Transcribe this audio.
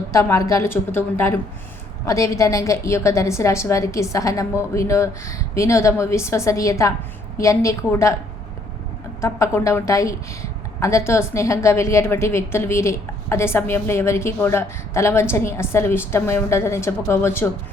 కొత్త మార్గాలు చూపుతూ ఉంటారు. అదేవిధంగా ఈ యొక్క ధనుసు రాశి వారికి సహనము, వినోదము, విశ్వసనీయత ఇవన్నీ కూడా తప్పకుండా ఉంటాయి. అందరితో స్నేహంగా వెలిగేటువంటి వ్యక్తులు వీరే. అదే సమయంలో ఎవరికి కూడా తల వంచని అస్సలు ఇష్టమే ఉండదని చెప్పుకోవచ్చు.